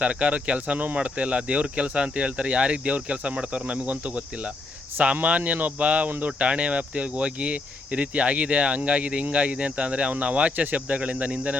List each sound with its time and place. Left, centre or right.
0.0 s speech: right
6.1 s speech: right
6.4 s speech: right